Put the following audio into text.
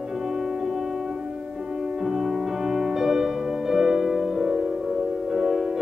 (no speech)